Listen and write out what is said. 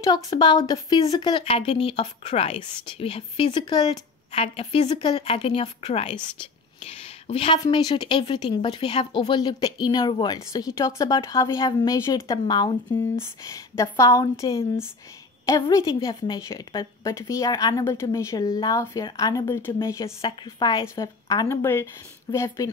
Talks about the physical agony of Christ. We have physical agony of Christ. We have measured everything, but we have overlooked the inner world. So he talks about how we have measured the mountains, the fountains, everything we have measured, but we are unable to measure love. We are unable to measure sacrifice. We have been